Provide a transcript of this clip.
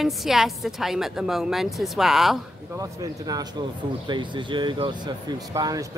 In siesta time at the moment as well. You've got lots of international food places here. You've got a few Spanish